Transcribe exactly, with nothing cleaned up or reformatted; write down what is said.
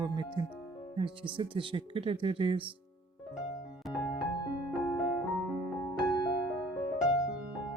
Edin. Herkese teşekkür ederiz.